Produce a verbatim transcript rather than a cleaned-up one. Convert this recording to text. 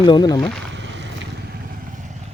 வந்து நம்ம.